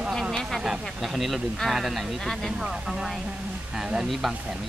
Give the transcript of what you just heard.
ทางเนี้ยค่ะ ครับ ดึงแถบ แล้วคราวนี้เราดึงผ้าด้านในนี่ แล้วอันนั้นห่อ ตึงๆครับ เอาไว้ แล้วอันนี้บังแขนไว้